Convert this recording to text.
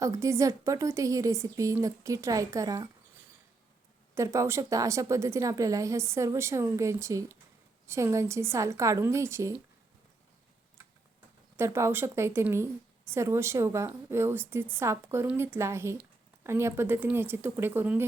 अगदी झटपट होते ही रेसिपी, नक्की ट्राय करा. तर पाहू शकता अशा पद्धतीने आपल्याला ह्या सर्व शेंगांची साल काढून घ्यायची. तर पाहू शकता इथे मी सर्व शेवगा व्यवस्थित साफ करून घेतला आहे आणि या पद्धतीने याचे तुकडे करून घ्यायचे.